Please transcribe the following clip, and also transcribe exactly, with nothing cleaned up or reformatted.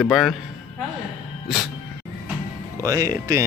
It burn? Hell yeah. Go ahead then.